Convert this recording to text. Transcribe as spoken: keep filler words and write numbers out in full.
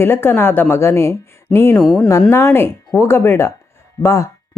ತಿಲಕನಾದ ಮಗನೇ, ನೀನು ನನ್ನಾಣೆ ಹೋಗಬೇಡ, ಬಾ.